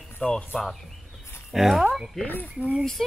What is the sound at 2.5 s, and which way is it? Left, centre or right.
Speech, right.